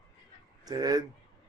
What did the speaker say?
כן.